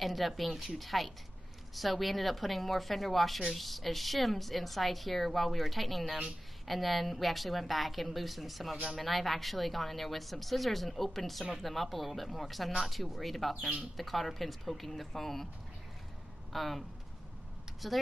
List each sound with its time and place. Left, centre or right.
0.0 s a woman's voice: centre
16.5 s a woman's voice: centre
17.8 s a woman's voice: centre